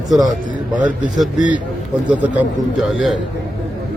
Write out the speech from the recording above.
राहते, बाहेर देशात बी पंचाचं काम करून ते आले आहे.